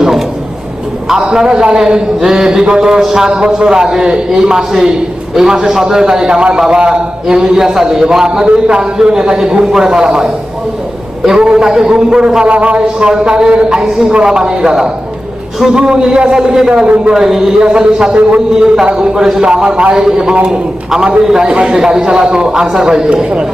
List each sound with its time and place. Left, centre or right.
1.0 s a man's voice: centre
11.3 s a man's voice: centre
18.9 s a man's voice: centre